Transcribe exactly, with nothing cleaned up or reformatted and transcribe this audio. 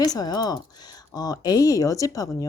그래서요, 어, A의 여집합은요.